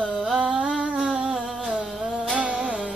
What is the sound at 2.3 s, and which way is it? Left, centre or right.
Music, right.